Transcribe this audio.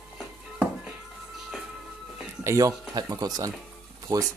Ey, jo, halt mal kurz an. Prost.